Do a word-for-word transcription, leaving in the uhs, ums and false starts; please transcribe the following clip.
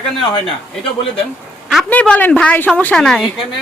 নেওয়া হয় না, এটা বলে দেন। আপনি বলেন ভাই, সমস্যা নাই। এখানে।